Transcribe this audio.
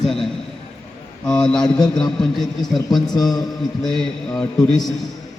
झाला आहे. लाडघर ग्रामपंचायतीचे सरपंच, इथले टुरिस्ट.